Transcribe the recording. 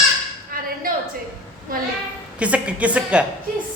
ఆ రెండే వచ్చాయి మళ్ళీ. కిసక్ కిసక్. కిస్.